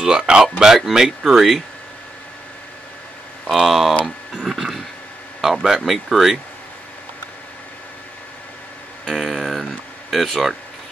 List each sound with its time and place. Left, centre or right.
0.0 s speech: centre
3.4 s speech: centre
4.0 s a sound: centre
5.4 s speech: centre
9.0 s music: centre